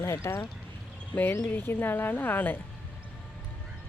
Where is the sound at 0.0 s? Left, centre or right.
Left.